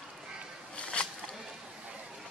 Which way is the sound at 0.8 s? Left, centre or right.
Left.